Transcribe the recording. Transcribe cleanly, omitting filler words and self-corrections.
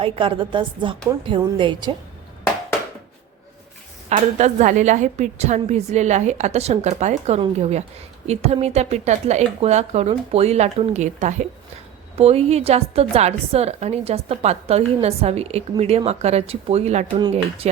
एक अर्धा तास झाकून ठेवून द्यायचे. अर्धा तास झालेला आहे, पीठ छान भिजलेलं आहे. आता शंकरपाळे करून घेऊया. इथं मी त्या पिठातला एक गोळा करून पोळी लाटून घेत आहे. पोळी ही जास्त जाडसर आणि जास्त पातळही नसावी, एक मीडियम आकाराची पोळी लाटून घ्यायची.